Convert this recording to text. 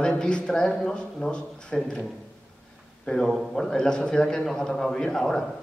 De distraernos, nos centren. Pero bueno, es la sociedad que nos ha tocado vivir ahora.